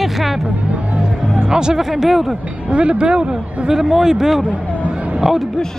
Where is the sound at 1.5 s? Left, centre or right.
Right.